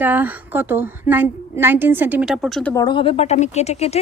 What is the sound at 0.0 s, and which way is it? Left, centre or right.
A woman's voice, centre.